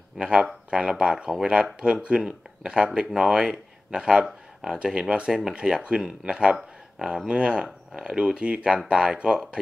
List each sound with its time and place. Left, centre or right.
0.2 s speech: right